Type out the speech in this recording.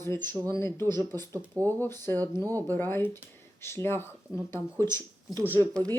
Що вони дуже поступово все одно обирають шлях, ну там, хоч дуже повільно.